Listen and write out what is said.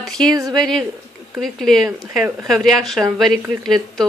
He is very quickly have reaction very quickly to.